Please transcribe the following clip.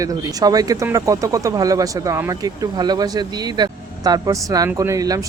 ধরি। সবাইকে তোমরা কত কত ভালোবাসা দাও, আমাকে একটু ভালোবাসা দিয়েই দেখ। তারপর স্নান করে নিলাম।